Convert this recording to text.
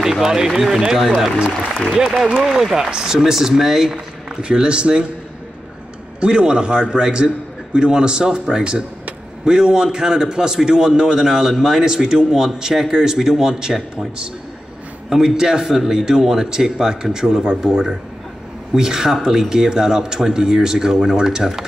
Anybody here in We've been down that road before. Yet they're ruling us. So Mrs May, if you're listening, we don't want a hard Brexit. We don't want a soft Brexit. We don't want Canada plus. We don't want Northern Ireland minus. We don't want checkers. We don't want checkpoints. And we definitely don't want to take back control of our border. We happily gave that up 20 years ago in order to have